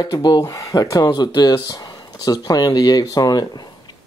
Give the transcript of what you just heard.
Collectible that comes with this. It says Planet of the Apes on it.